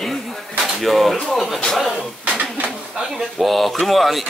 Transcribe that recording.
이야. 와, 그러면 아니.